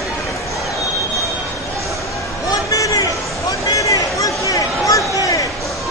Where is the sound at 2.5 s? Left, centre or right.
Left.